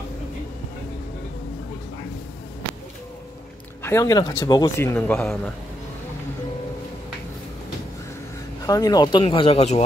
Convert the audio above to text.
하영이랑 같이 먹을 수 있는 거 하나. 하은이는 어떤 과자가 좋아?